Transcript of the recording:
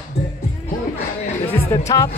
This is the top.